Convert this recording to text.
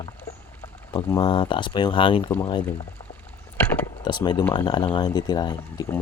Pag mataas pa yung hangin ko mga idol, tapos may dumaan na alanganin titirahin, hindi ko.